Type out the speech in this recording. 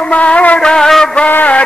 માવડા.